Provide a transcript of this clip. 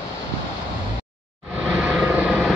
(no speech)